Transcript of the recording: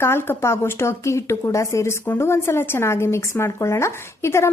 1/4 cup ಆಗುವಷ್ಟು ಅಕ್ಕಿ ಹಿಟ್ಟು ಕೂಡ ಸೇರಿಸ್ಕೊಂಡು ಒಂದ್ಸಲ ಚೆನ್ನಾಗಿ ಮಿಕ್ಸ್ ಮಾಡ್ಕೊಳ್ಳೋಣ. ಈ ಥರ.